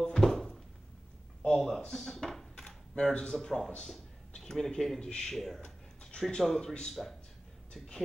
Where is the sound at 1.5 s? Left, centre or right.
Centre.